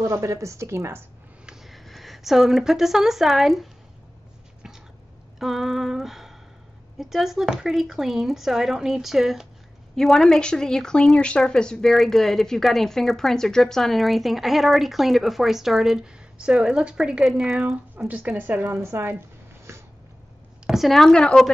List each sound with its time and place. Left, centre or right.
0.0 s speech: right
1.4 s speech: centre
5.4 s a woman's voice: centre
17.6 s speech: centre
18.8 s speech: right
20.6 s a woman's voice: centre